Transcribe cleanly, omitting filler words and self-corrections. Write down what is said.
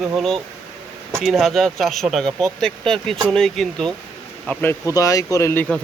হলো 3400 টাকা। প্রত্যেকটার পিছনেই কিন্তু আপনার খোদাই করে লেখা।